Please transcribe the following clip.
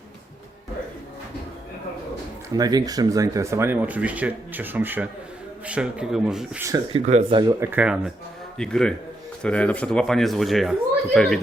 Największym zainteresowaniem oczywiście cieszą się wszelkiego rodzaju ekrany i gry, które na przykład łapanie złodzieja tutaj widać.